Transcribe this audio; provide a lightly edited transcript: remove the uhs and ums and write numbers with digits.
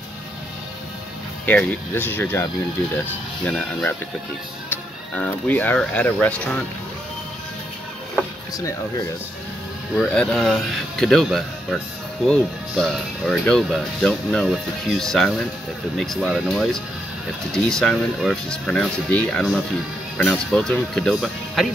Here, this is your job. You're going to do this. You're going to unwrap the cookies. We are at a restaurant. What's the name? Oh, here it is. We're at Qdoba or Qdoba or Qdoba. Don't know if the Q's silent, if it makes a lot of noise, if the D's silent, or if it's pronounced a D. I don't know if you pronounce both of them. Qdoba. How do you